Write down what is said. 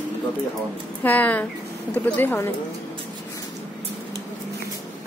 দুটোতেই হাওয়া নেই। হ্যাঁ, দুটোতেই হাওয়া নেই।